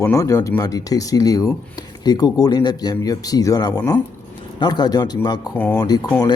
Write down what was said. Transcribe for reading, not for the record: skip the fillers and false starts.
ပေါ့နော်ကျွန်တော်ဒီမှာဒီထိပ်စီးလေးကိုလေကိုကိုလေးနဲ့ပြန်ပြီးတော့ဖြီးသွားတာပေါ့နော်နောက်တစ်ခါကျွန်တော်ဒီမှာခွန်ဒီခွန်လဲ။